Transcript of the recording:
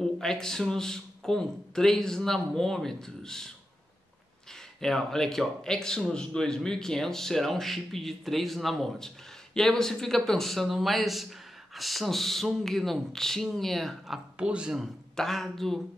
O Exynos com 3 nanômetros. Olha aqui, ó, Exynos 2500 será um chip de 3 nanômetros. E aí você fica pensando, mas a Samsung não tinha aposentado